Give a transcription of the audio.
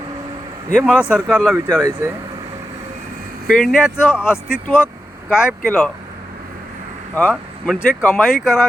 हे मला सरकारला विचारायचं आहे. पेडण्याचं अस्तित्व गायब केलं, हां, म्हणजे कमाई करा.